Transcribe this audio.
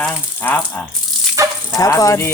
ครับ ครับก่อน ดีๆ